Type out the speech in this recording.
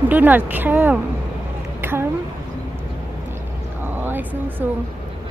Do not come come. โอ้ยสูงสูง.